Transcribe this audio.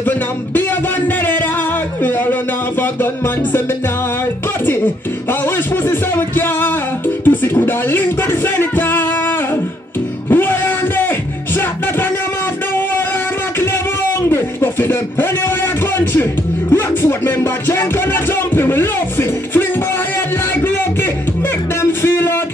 And be a gun dead dog. Me a run off a gunman seminar. Cut it. I wish pussy say we care. Pussy coulda link to the senator. Hold on there. Shot that on them off the whole arm clever hungry. Go for them anywhere country. Rockfort member Jenko no jumping. We love it. Fling boy head like Lucky. Make them feel out.